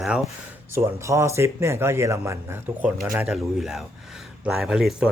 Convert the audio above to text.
แล้ว ส่วนท่อซิปเนี่ยก็เยอรมันนะ ทุกคนก็น่าจะรู้อยู่แล้ว ลายผลิตส่วน